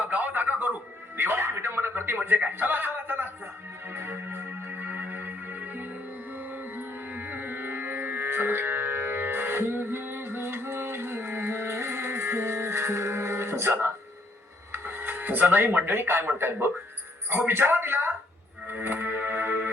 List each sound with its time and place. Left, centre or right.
0.1 s music: right
14.7 s speech: right
18.7 s music: right